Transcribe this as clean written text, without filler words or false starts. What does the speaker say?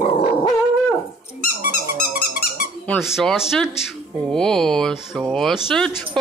Want a sausage? Oh, a sausage?